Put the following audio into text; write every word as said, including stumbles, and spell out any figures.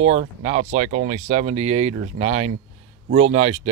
Now it's like only seventy-eight or nine. Real nice day.